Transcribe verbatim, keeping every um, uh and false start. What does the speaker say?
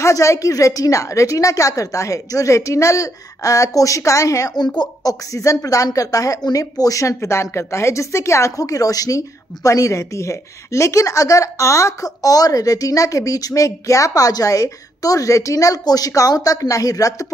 कहा जाए कि रेटिना रेटिना क्या करता है, जो रेटिनल कोशिकाएं हैं उनको ऑक्सीजन प्रदान करता है, उन्हें पोषण प्रदान करता है, जिससे कि आंखों की रोशनी बनी रहती है। लेकिन अगर आंख और रेटिना के बीच में गैप आ जाए तो रेटिनल कोशिकाओं तक ना ही रक्त।